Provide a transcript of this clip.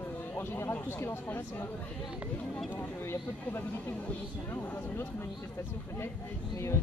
En général, tout ce qui est dans ce coin-là, c'est moi qui le fais. Donc il y a peu de probabilité que vous voyez Sylvain ou dans une autre manifestation peut-être, mais.